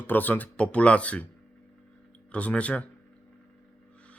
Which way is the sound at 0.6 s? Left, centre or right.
Left.